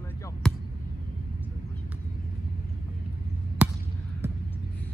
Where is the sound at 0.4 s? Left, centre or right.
Centre.